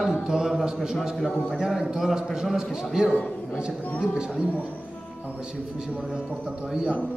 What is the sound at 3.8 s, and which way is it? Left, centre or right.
Music, left.